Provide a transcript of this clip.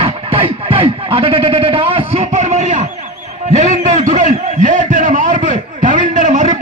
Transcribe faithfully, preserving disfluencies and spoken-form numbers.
Tie, tie, அடடடடடடா, super மாரியா. எழுந்தது துகள், ஏற்றன மார்பு, கவிழ்ந்தன மறு.